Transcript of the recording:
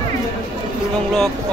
তুলনামূলক।